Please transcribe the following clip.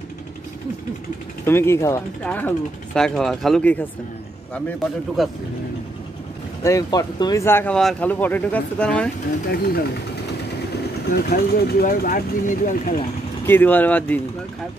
তুমি কি খাওয়া? চা খাবো। চা খাওয়া। খালু কি খাচ্ছেন? আমি পটেটো খাচ্ছি। তুমি চা খাওয়া আর খালু পটেটো খাচ্ছে, তার মানে? তা কি খাবো? খালু দুবার ভাত দিন, দুবার খেলা। কি দুবার ভাত দিন?